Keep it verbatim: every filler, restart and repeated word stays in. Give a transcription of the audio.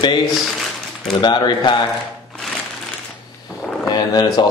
Base and the battery pack, and then it's all